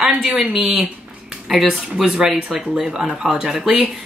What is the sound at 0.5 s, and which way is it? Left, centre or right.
Speech, centre.